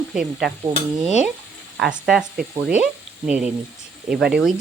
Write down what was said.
ফ্লেমটা কমিয়ে আস্তে আস্তে করে নেড়ে নিচ্ছি। এবারে ওই